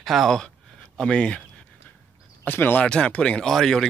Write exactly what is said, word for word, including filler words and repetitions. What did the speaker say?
How, I mean, I spent a lot of time putting an audio